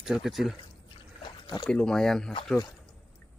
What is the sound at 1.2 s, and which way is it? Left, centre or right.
Rowboat, centre.